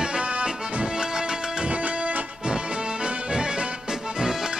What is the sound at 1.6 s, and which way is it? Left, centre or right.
Music, right.